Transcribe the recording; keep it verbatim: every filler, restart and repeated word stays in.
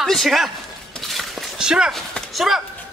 你起开，媳妇儿，媳妇儿。